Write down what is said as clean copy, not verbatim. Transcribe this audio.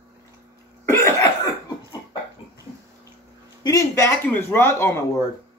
He didn't vacuum his rug? Oh, my word.